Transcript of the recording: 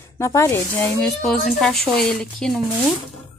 Na parede. Aí meu esposo encaixou ele aqui no muro.